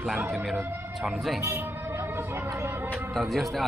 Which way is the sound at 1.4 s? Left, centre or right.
Right.